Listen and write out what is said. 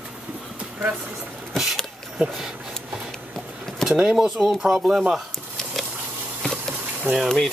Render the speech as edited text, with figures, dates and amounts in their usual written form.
Racista. Tenemos un problema. Yeah, me.